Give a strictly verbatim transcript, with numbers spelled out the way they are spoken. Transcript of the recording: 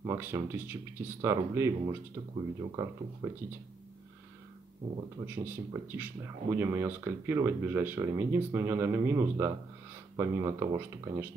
Максимум тысяча пятьсот рублей вы можете такую видеокарту ухватить. Вот, очень симпатичная. Будем ее скальпировать в ближайшее время. Единственное, у нее, наверное, минус, да, помимо того, что, конечно,